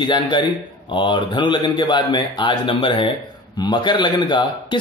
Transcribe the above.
जानकारी। और धनु लगन के बाद में आज नंबर है मकर लगन का। किस